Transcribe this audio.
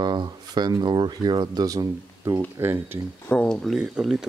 fan over here doesn't do anything. Probably a little